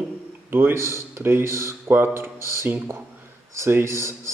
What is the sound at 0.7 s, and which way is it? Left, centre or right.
Speech, right.